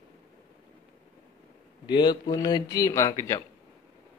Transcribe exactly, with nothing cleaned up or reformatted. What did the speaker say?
Dia punya gym, ah, kejap.